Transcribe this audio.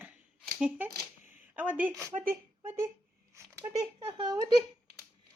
เอาหวัดดีหวัดดีหวัดดี หวัดดีเออหวัดดี